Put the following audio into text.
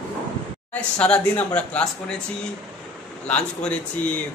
সারাদিন আমরা ক্লাস করেছি, লাঞ্চ করেছি।